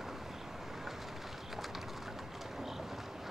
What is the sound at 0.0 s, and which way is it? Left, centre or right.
Bird, centre.